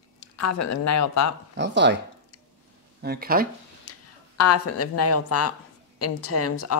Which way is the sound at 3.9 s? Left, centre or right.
Left.